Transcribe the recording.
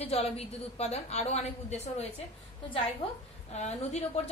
জলবিদ্যুৎ উৎপাদন, আরও অনেক উদ্দেশ্য রয়েছে। তো যাই হোক, নদীর ওপর।